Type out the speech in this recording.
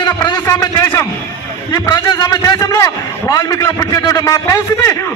ప్రజాస్వామ్య దేశం. ఈ ప్రజాస్వామ్య దేశంలో వాల్మీకిలో పుట్టినటువంటి మా పరిస్థితి.